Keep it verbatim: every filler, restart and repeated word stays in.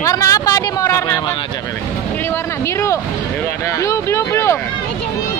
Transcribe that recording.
Warna apa dia mau warna apa? Warna aja pilih. Pilih warna biru. Biru ada. Blue, blue, blue.